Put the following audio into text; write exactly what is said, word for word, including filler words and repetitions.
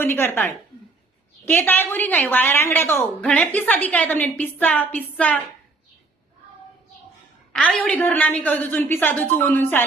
कोणी करताय केताय कोणी काय वायर आंगड्या तो घणे पिसा दिकाय તમને पिस्सा पिस्सा. आव एवढी घर नामी कर दुचून पिसा दुचू म्हणून.